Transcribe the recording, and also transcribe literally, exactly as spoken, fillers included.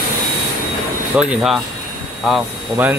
都紧它。好，我们。